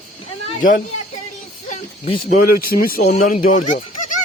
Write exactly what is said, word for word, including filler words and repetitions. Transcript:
Gel. Biz böyle üçümüz, onların dördü.